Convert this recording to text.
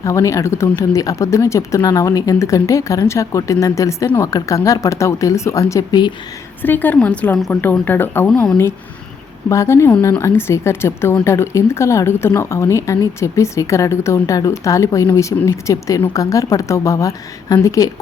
అవని అడుగుతుంటుంది. అబద్ధమే చెప్తున్నాను అవని, ఎందుకంటే కరెంట్ షాక్ కొట్టిందని తెలిస్తే నువ్వు అక్కడ కంగారు పడతావు తెలుసు అని చెప్పి శ్రీకర్ మనసులో అనుకుంటూ ఉంటాడు. అవును అవని, బాగానే ఉన్నాను అని శ్రీకర్ చెప్తూ ఉంటాడు. ఎందుకలా అడుగుతున్నావు అవని అని చెప్పి శ్రీకర్ అడుగుతూ ఉంటాడు. తాలిపోయిన విషయం నీకు చెప్తే నువ్వు కంగారు పడతావు బావా, అందుకే.